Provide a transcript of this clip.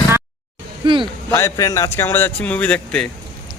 Hi friend, আজকে আমরা যাচ্ছি মুভি দেখতে।